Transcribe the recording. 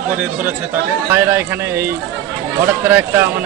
করে ধরেছে তাকে। ভাইরা এখানে এই হঠাৎ করে একটা মানে।